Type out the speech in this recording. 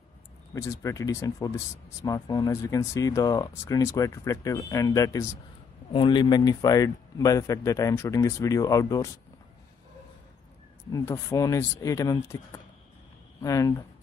which is pretty decent for this smartphone. As you can see, the screen is quite reflective, and that is only magnified by the fact that I am shooting this video outdoors. The phone is 8 mm thick and